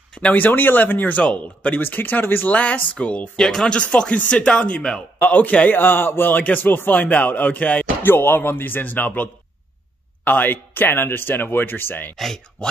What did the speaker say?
Now, he's only 11 years old, but he was kicked out of his last school for— Yeah, can I just fucking sit down, you melt? Okay, well, I guess we'll find out, okay? Yo, I'll run these ends now, blood. I can't understand a word you're saying. Hey, why